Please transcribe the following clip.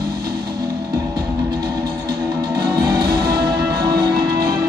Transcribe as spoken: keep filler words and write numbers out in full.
(no speech)